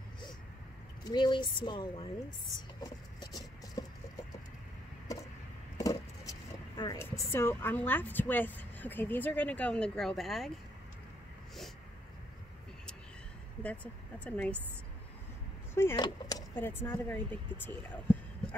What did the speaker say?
Really small ones. All right, so I'm left with, okay, these are gonna go in the grow bag. That's a nice plant, but it's not a very big potato. All